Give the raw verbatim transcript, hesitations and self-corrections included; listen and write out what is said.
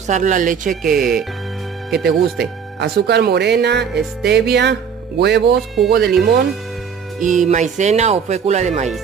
Usar la leche que, que te guste. Azúcar morena, stevia, huevos, jugo de limón y maicena o fécula de maíz.